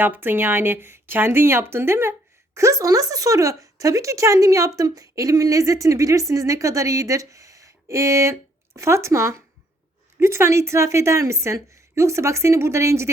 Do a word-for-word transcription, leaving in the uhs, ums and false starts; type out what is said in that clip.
Yaptın yani? Kendin yaptın değil mi? Kız o nasıl soru? Tabii ki kendim yaptım. Elimin lezzetini bilirsiniz ne kadar iyidir. Ee, Fatma, lütfen itiraf eder misin? Yoksa bak seni burada rencide